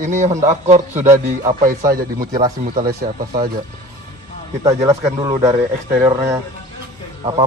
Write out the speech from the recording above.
Ini Honda Accord sudah diapain saja, dimutilasi-mutilasi apa saja. Kita jelaskan dulu dari eksteriornya. Apa.